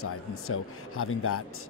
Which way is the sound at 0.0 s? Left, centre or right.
Left.